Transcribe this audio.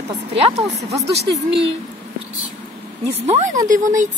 Спрятался воздушный змей. Не знаю, надо его найти.